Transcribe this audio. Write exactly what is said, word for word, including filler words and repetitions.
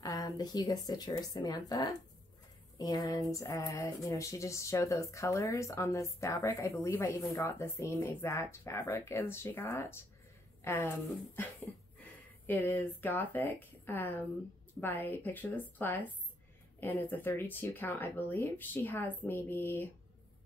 Um, the Hygge Stitcher Samantha. And, uh, you know, she just showed those colors on this fabric. I believe I even got the same exact fabric as she got. Um, it is Gothic um, by Picture This Plus, and it's a thirty-two count. I believe she has maybe